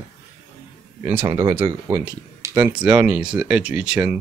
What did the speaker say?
原厂都会这个问题。但只要你是 Edge 1000。